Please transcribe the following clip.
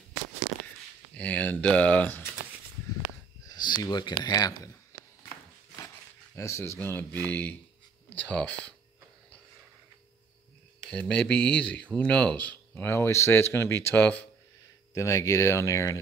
And see what can happen. This is going to be tough. It may be easy. Who knows? I always say it's going to be tough. Then I get down there and